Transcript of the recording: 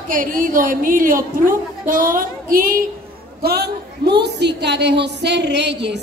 Querido Emilio Prud'Homme y con música de José Reyes.